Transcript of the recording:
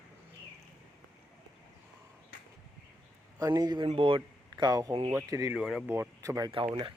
อันนี้จะเป็นโบสถ์เก่าของวัดเจดีย์หลวงนะโบสถ์สมัยเก่านะ